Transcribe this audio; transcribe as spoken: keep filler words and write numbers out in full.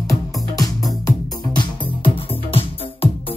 (no speech)